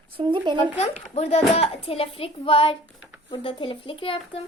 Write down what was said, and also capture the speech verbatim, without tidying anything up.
Şimdi benim Bakın, burada da teleferik var. Burada teleferik yaptım.